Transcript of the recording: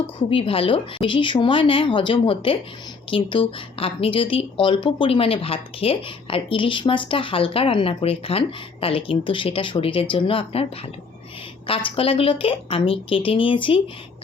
খুবই ভালো, বেশি সময় নেয় হজম হতে, কিন্তু আপনি যদি অল্প পরিমাণে ভাত খেয়ে আর ইলিশ মাছটা হালকা রান্না করে খান, তাহলে কিন্তু সেটা শরীরের জন্য আপনার ভালো। কাঁচকলাগুলোকে আমি কেটে নিয়েছি।